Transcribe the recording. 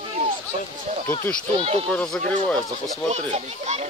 Да ты что, он только разогревается, посмотри.